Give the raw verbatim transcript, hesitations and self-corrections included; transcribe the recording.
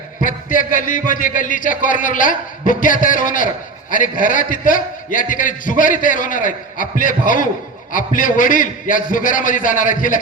प्रत्येक गल्लीमध्ये, गल्लीच्या कॉर्नरला बुक्या तयार होणार आणि घरात तिथं या ठिकाणी जुगारी तयार होणार आहेत. आपले भाऊ, आपले वडील या जुगारामध्ये जाणार आहेत, हे लक्षात.